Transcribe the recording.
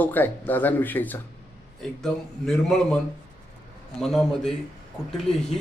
काय दादांविषयीचा? एकदम निर्मळ मन, मनामध्ये कुठलीही.